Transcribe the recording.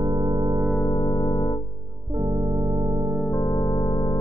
(no speech)